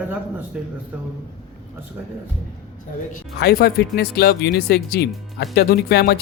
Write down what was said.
जात नसतील रस्त्यावरून, असं काहीतरी असेल. Hi-fi fitness club, unisex gym, अत्याधुनिक व्यायामाची.